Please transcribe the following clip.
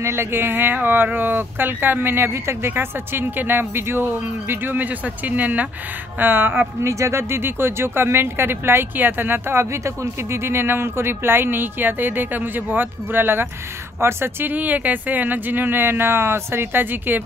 लगे हैं। और कल का मैंने अभी तक देखा सचिन के ना वीडियो में जो सचिन ने ना अपनी जगत दीदी को जो कमेंट का रिप्लाई किया था ना, तो अभी तक उनकी दीदी ने ना उनको रिप्लाई नहीं किया था। ये देखकर मुझे बहुत बुरा लगा। और सचिन ही एक ऐसे है ना जिन्होंने ना सरिता जी के।